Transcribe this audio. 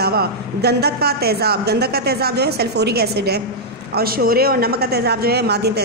अलावा गंधक का तेज़ाब जो है सल्फ्यूरिक एसिड है, और शोरे और नमक का तेज़ाब जो है मादनी।